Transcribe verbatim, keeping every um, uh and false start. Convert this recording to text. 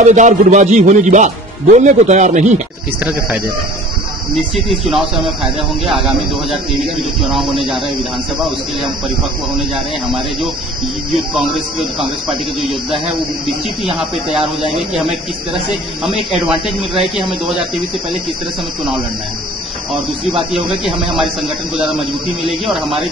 दावेदार गुटबाजी होने की बात बोलने को तैयार नहीं है। तो किस तरह के फायदे? निश्चित इस चुनाव से हमें फायदे होंगे। आगामी दो हज़ार तेईस में जो चुनाव होने जा रहे हैं विधानसभा, उसके लिए हम परिपक्व होने जा रहे हैं। हमारे जो यूथ कांग्रेस के कांग्रेस पार्टी के जो योद्धा है वो निश्चित ही यहाँ पे तैयार हो जाएंगे कि हमें किस तरह से हमें एक एडवांटेज मिल रहा है कि हमें दो हज़ार तेईस से पहले किस तरह से हमें चुनाव लड़ना है। और दूसरी बात यह होगा कि हमें हमारे संगठन को ज्यादा मजबूती मिलेगी और हमारे।